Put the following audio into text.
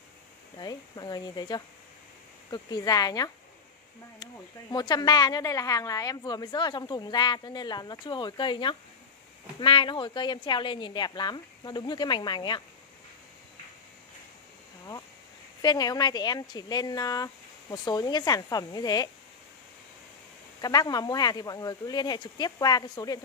Đấy, mọi người nhìn thấy chưa? Cực kỳ dài nhá. Mai nó hồi cây. 130 nhá, đây là hàng là em vừa mới dỡ ở trong thùng ra cho nên là nó chưa hồi cây nhá. Mai nó hồi cây em treo lên nhìn đẹp lắm. Nó đúng như cái mảnh mảnh ấy ạ. Đó. Phiên ngày hôm nay thì em chỉ lên một số những cái sản phẩm như thế. Các bác mà mua hàng thì mọi người cứ liên hệ trực tiếp qua cái số điện thoại.